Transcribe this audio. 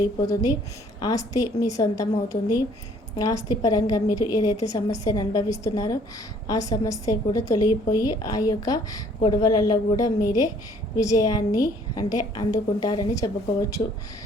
తొలగిపోతుంది. ఆస్తి మీ సొంతం అవుతుంది. ఆస్తి పరంగా మీరు ఏదైతే సమస్యను అనుభవిస్తున్నారో ఆ సమస్య కూడా తొలగిపోయి ఆ యొక్క గొడవలలో కూడా మీరే విజయాన్ని అంటే అందుకుంటారని చెప్పుకోవచ్చు.